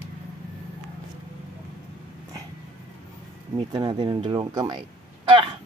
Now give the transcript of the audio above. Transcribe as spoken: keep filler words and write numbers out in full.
Gamitan natin ng dalawang kamay. Ah!